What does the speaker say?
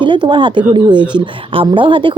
তোমার হাতে খড়ি হয়েছিল, আমরাও হাতে।